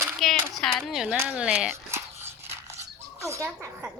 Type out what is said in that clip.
แกล้งฉันอยู่นั่นแหละ เอาแก้วตักขัน